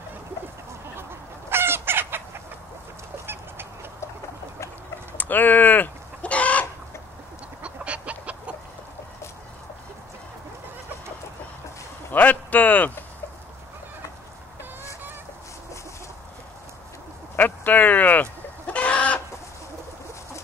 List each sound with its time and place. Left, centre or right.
1.5 s chicken: right
5.1 s chicken: left
7.6 s chicken: right
12.1 s a sound: left
17.4 s chicken: left